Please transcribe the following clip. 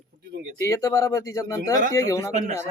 ते येतं बरोबर तिच्यात नंतर, ते घेऊ नका तुम्ही आता.